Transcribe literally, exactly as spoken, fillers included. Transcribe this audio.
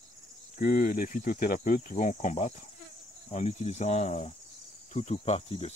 que les phytothérapeutes vont combattre en utilisant tout ou partie de.